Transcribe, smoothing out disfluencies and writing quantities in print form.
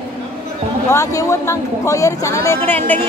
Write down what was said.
ඔයා කිව්වොත් මං කොයි හරි channel එකකට එන්න.